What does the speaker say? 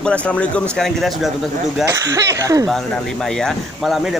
Assalamualaikum. Sekarang kita sudah tuntas bertugas di daerah Kebalangan 5 ya. Malam ini.